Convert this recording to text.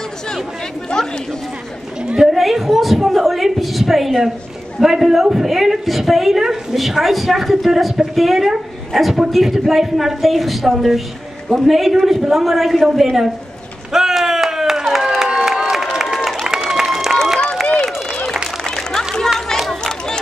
De regels van de Olympische Spelen. Wij beloven eerlijk te spelen, de scheidsrechter te respecteren en sportief te blijven naar de tegenstanders. Want meedoen is belangrijker dan winnen.